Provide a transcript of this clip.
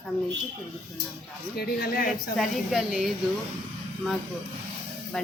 నుంచి తిరుగుతున్నాం స్వామి. సరిగ్గా లేదు మాకు.